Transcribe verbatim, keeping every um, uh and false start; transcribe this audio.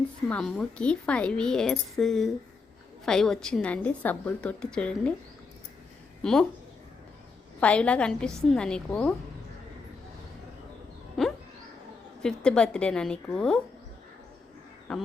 మా అమ్ముకి five years five వచ్చిందండి. సబ్బులతోటి చూడండి. అమ్ము, ఫైవ్ లాగా అనిపిస్తుందా నీకు? ఫిఫ్త్ బర్త్డేనా నీకు?